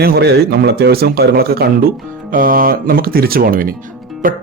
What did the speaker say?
കുറേയായി, നമ്മൾ അത്യാവശ്യം കാര്യങ്ങളൊക്കെ കണ്ടു. നമുക്ക് തിരിച്ചു പോകണം ഇനി.